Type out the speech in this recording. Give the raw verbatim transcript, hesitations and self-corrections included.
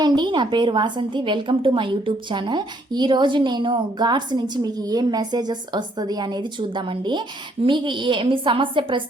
అండి, నా పేరు Vasanthi. Welcome to my YouTube channel. ఈరోజు నేను గాడ్స్ నుంచి మీకు ఏం మెసేజెస్ వస్తుంది అనేది చూద్దామండి. మీకు ఏ మీ సమస్య ప్రస్తుతం.